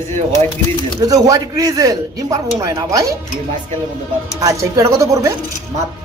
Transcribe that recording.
White grizzle. এটা তো white grizzle, ডিম পারবো নয় না ভাই? এই মাঝখানের মধ্যে পারবে। আচ্ছা, একটু এটা কত পড়বে? মাত্র।